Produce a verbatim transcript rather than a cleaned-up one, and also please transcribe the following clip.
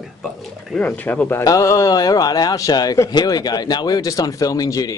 By the way. We're on Travelbug. Oh, oh, all right, our show. Here we go. Now, we were just on filming duty.